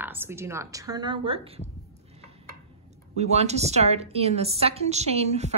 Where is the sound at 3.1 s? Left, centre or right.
Centre.